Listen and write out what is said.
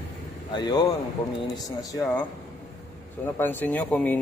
Ayun, kuminis na siya, oh. So napansin nyo, kuminis.